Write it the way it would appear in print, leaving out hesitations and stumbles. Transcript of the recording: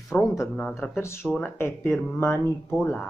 Fronte ad un'altra persona è per manipolare.